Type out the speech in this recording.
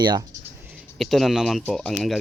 Ito na naman po ang.